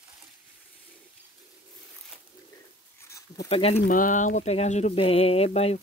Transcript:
Vou pegar limão, vou pegar jurubeba. Eu